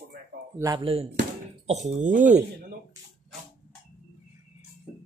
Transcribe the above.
ราบลื่น โอ้โห